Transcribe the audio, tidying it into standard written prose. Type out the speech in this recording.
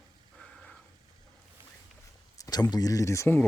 전부 일일이 손으로.